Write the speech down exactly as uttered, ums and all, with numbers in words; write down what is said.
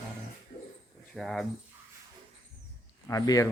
પછી આ આ બે.